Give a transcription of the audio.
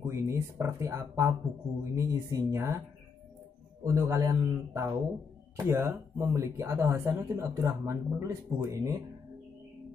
Buku ini seperti apa, buku ini isinya, untuk kalian tahu, dia memiliki atau Hasanuddin Abdurrahman menulis buku ini.